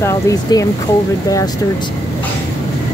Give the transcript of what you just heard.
All these damn COVID bastards.